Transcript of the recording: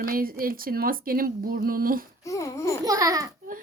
Elçin maskenin burnunu.